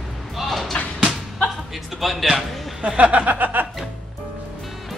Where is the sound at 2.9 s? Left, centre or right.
Right.